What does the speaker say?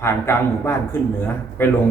ผ่านกลางหมู่บ้านขึ้นเหนือไปลง